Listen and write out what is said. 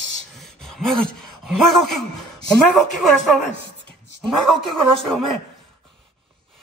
お前が大きい声出した、お前。お前が大きい声出して、お前。